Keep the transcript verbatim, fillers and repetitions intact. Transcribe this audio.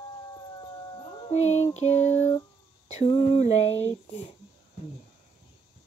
Thank you. Too late.